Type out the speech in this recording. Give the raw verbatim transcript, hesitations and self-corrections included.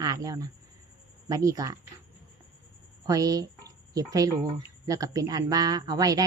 อาดแล้วนะ บัดนี้ก็ ค่อยเก็บใส่โหลแล้วก็เป็นอันว่าเอาไว้ได้